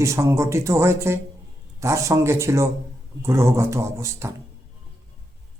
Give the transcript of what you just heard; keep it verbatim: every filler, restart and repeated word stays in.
সংগঠিত হয়েছে, তার সঙ্গে ছিল গ্রহগত অবস্থান।